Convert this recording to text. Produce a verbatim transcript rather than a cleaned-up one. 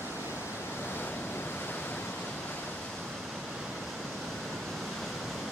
(no speech)